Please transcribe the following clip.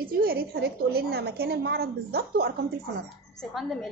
فيديو، يا ريت حضرتك تقول لنا مكان المعرض بالظبط وأرقام تليفوناتكم. بس يا فندم.